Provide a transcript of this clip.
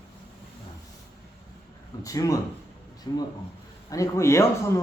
그럼 질문. 아니, 그러면 예언서는.